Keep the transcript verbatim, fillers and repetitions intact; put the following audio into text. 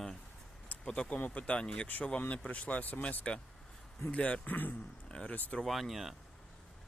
По такому питанню, якщо вам не прийшла смс для реєстрування.